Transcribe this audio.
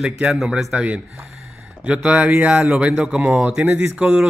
Le quieran nombrar está bien. Yo todavía lo vendo como, ¿tienes disco duro?